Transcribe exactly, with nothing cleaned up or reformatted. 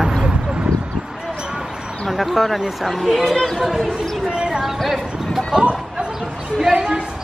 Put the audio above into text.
Malakaw ra ni sa amo.